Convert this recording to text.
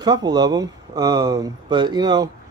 Couple of them, but you know,